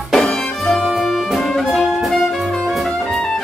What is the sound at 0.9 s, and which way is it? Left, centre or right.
Brass instrument, centre.